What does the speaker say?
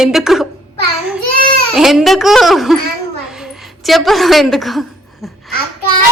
ఎందుకు? ఎందుకు చెప్పు, ఎందుకు?